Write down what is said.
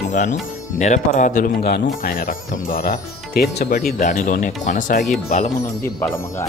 గాను నిరపరాధులముగాను ఆయన రక్తం ద్వారా తీర్చబడి దానిలోనే కొనసాగి బలము నుండి బలముగా.